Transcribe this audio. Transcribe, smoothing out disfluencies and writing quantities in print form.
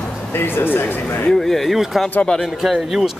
He's a sexy man. You was, I'm talking about in the cave. You was.